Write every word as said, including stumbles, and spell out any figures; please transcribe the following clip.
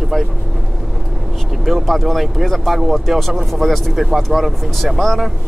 Vai, acho que pelo padrão da empresa, paga o hotel só quando for fazer as trinta e quatro horas no fim de semana.